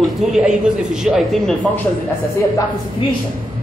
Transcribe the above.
قلتوا لي اي جزء في ال GIT من ال functions الأساسية بتاعته secretion.